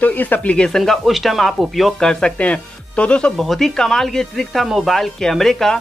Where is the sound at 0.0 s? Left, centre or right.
Left.